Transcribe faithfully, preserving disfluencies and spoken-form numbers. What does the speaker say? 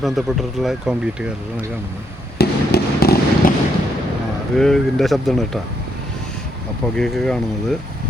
ബന്ധപ്പെട്ടിട്ടുള്ള കോൺക്രീറ്റ് കാലാണ് കാണുന്നത്. ആ, അത് ഇതിന്റെ ശബ്ദമാണ് കേട്ടോ, ആ പുകയൊക്കെ കാണുന്നത്.